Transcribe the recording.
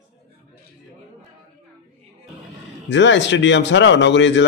জেলা স্টেডিয়াম ছাড়াও নগরী জেলা।